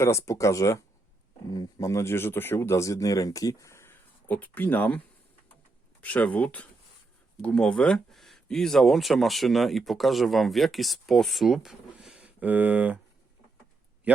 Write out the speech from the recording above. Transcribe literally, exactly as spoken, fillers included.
Teraz pokażę. Mam nadzieję, że to się uda z jednej ręki. Odpinam przewód gumowy i załączę maszynę i pokażę Wam, w jaki sposób yy,